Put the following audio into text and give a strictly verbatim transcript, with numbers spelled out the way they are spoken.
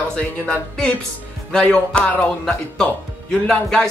Ako sa inyo ng tips ngayong araw na ito. Yun lang guys.